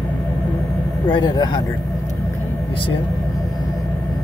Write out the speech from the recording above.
Right at 100. Okay. You see it?